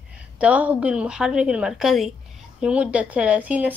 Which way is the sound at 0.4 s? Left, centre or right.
Centre.